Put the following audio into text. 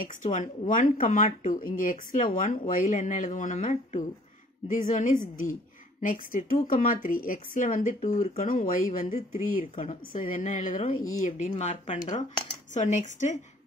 Next one, 1, 2. இங்கே எக்ஸில் 1, ஒய்ல என்ன எழுதுவோம் நம்ம? 2. This one is D. Next 2, 3. எக்ஸில் வந்து 2 இருக்கணும், ஒய் வந்து 3 இருக்கணும். ஸோ இது என்ன எழுதுறோம்? இ அப்படின்னு மார்க் பண்ணுறோம். So next.